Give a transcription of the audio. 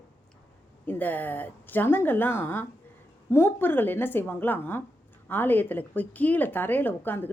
இந்த ஜனங்கள்லாம் மூப்பர்கள் என்ன செய்வாங்களாம், ஆலயத்தில் போய் கீழே தரையில் உட்காந்துக்கிட்டு.